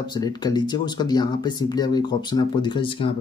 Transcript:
आप सेलेक्ट कर लीजिएगा। उसके बाद यहाँ पे सिंपली आपको एक ऑप्शन आपको दिखा जिसके यहाँ पे।